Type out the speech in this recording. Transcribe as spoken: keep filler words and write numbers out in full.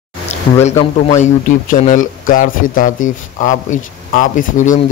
Welcome to my YouTube channel Cars with Atif. आप इस आप इस वीडियो में।